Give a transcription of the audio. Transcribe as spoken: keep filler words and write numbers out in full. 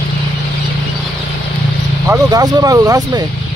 भागो घास में, भागो घास में।